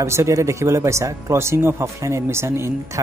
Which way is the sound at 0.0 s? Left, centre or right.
Right.